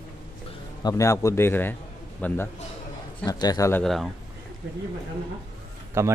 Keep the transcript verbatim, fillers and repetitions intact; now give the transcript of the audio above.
अपने आप को देख रहे हैं बंदा, मैं कैसा लग रहा हूँ। कमेंट।